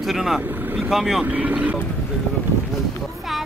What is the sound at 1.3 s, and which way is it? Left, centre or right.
Speech, right.